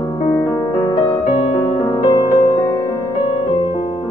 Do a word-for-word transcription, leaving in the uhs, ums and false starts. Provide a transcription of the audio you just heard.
(no speech)